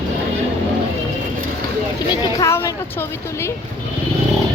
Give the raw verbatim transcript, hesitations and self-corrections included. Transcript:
তুমি একটু খাও, আমি একটা ছবি তুলি।